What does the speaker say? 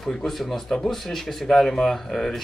Puikus ir nuostabus, reiškiasi, galima.